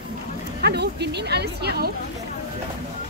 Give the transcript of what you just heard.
Hallo, wir nehmen alles hier auf.